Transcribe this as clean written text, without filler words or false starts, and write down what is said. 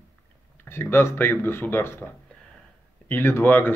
Всегда стоит государство. Или два.